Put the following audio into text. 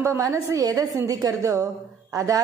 நம்ம மனசு எதை சிந்திக்கிறதோ அதான்.